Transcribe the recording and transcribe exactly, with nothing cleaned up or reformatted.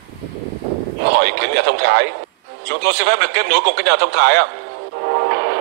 Hỏi ý kiến nhà thông thái. Chúng tôi xin phép được kết nối cùng các nhà thông thái ạ.